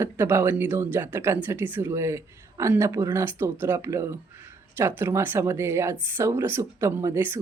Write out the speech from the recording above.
दत्तबावन्नी दोन जातकांसाठी सुरू आहे. अन्नपूर्णा स्तोत्र आपलं चातुर्मासामध्ये आज सौरसुक्तममध्ये सुरू.